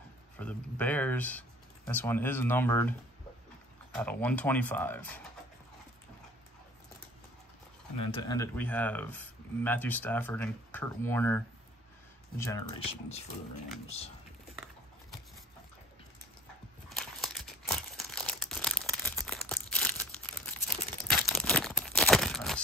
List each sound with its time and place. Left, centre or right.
0.4 s speech: centre
4.0 s speech: centre
8.0 s speech: centre
16.9 s crumpling: centre
21.3 s tearing: centre